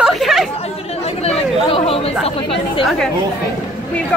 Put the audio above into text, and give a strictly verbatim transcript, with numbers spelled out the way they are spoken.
Okay. I'm gonna, I'm gonna like go home and stop my phone. Okay. We've got.